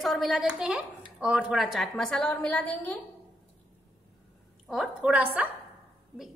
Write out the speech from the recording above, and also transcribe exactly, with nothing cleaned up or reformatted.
और मिला देते हैं और थोड़ा चाट मसाला और मिला देंगे और थोड़ा सा।